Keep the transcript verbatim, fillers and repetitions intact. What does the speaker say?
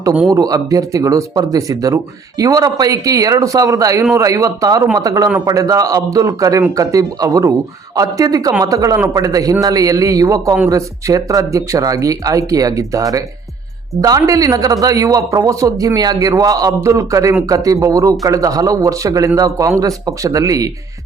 ಮೂರು ಅಭ್ಯರ್ಥಿಗಳು ಸ್ಪರ್ಧಿಸಿದ್ದರು. ಇವರ ಪೈಕಿ ಎರಡು ಸಾವಿರದ ಐನೂರ ಐವತ್ತಾರು ಮತಗಳನ್ನು ಪಡೆದ ಅಬ್ದುಲ್ ಕರೀಂ ಖತೀಬ್ ಅವರು ಅತ್ಯಧಿಕ ಮತಗಳನ್ನು ಪಡೆದ ಹಿನ್ನೆಲೆಯಲ್ಲಿ ಯುವ ಕಾಂಗ್ರೆಸ್ ಕ್ಷೇತ್ರಾಧ್ಯಕ್ಷರಾಗಿ ಆಯ್ಕೆಯಾಗಿದ್ದಾರೆ. ದಾಂಡೇಲಿ ನಗರದ ಯುವ ಪ್ರವಾಸೋದ್ಯಮಿಯಾಗಿರುವ ಅಬ್ದುಲ್ ಕರೀಂ ಖತೀಬ್ ಅವರು ಕಳೆದ ಹಲವು ವರ್ಷಗಳಿಂದ ಕಾಂಗ್ರೆಸ್ ಪಕ್ಷದಲ್ಲಿ.